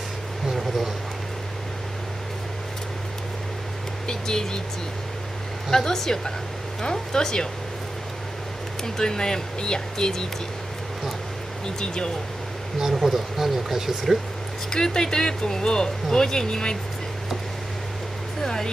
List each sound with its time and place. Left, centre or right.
4.1 s speech: left
5.7 s speech: centre
8.8 s speech: centre
11.6 s speech: left
12.7 s speech: centre
14.7 s speech: left
18.4 s music: centre